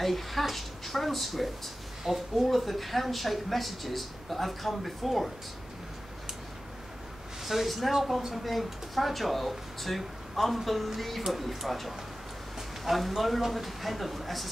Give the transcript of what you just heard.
A hashed transcript of all of the handshake messages that have come before it. So it's now gone from being fragile to unbelievably fragile. I'm no longer dependent on